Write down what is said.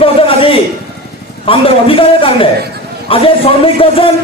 আজি আমাদের অধিকারের কারণে আজ শ্রমিক।